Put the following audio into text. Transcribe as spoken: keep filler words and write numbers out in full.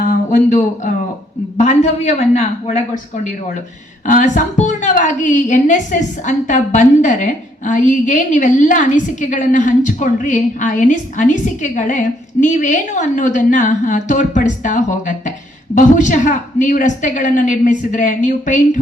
ಒಂದು ಆ, ಬಾಂಧವ್ಯವನ್ನ ಒಳಗೊಡಿಸ್ಕೊಂಡಿರೋಳು. ಆ, ಸಂಪೂರ್ಣವಾಗಿ N S S ಅಂತ ಬಂದರೆ, ಆ, ಈಗೇನ್ ನೀವೆಲ್ಲ ಅನಿಸಿಕೆಗಳನ್ನ ಹಂಚ್ಕೊಂಡ್ರಿ, ಆ ಎನಿಸ್ ಅನಿಸಿಕೆಗಳೇ ನೀವೇನು ಅನ್ನೋದನ್ನ ಆ, ತೋರ್ಪಡಿಸ್ತಾ ಹೋಗತ್ತೆ. ಬಹುಶಃ ನೀವು ರಸ್ತೆಗಳನ್ನು ನಿರ್ಮಿಸಿದ್ರೆ, ನೀವು ಪೇಂಟ್.